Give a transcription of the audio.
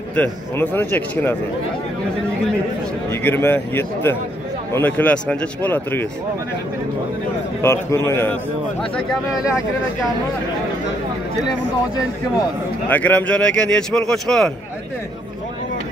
Unisini-chi, kichkinasi? 27. 27. Uni kilosi qancha chiqib qoladi tirgiz? Tortib ko'rmagansiz. Akram akammi? Keling, bunda xo'jayiniki bor. Akramjon aka, nechi pul qo'chqor? Ayting.